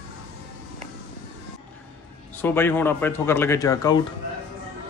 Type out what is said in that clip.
سو بائی، ہن آپاں ایتھوں کرن لگے چیک آؤٹ۔